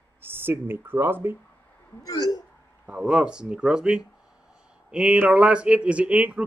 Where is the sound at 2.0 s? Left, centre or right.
Left.